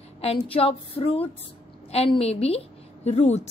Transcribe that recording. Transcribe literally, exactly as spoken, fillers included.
and chop fruits and maybe roots.